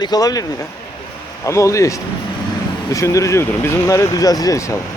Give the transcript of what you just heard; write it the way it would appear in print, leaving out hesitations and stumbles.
Olabilir mi ya? Ama oluyor işte. Düşündürücü bir durum. Biz bunları düzelteceğiz inşallah.